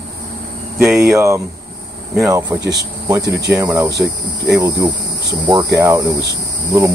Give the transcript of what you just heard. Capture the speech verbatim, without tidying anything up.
They, um, you know, if I just went to the gym and I was able to do some workout and it was a little